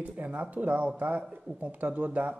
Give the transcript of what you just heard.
É natural, tá? O computador dá.